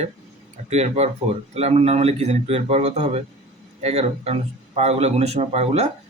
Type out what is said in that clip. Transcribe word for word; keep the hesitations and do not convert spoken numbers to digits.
আর two এর power four. তাহলে আমরা নর্মালি কী জানি? টু এর পাওয়ার কত হবে? এগারো, কারণ পাওয়ারগুলো গুণের সময় পাওয়ারগুলো।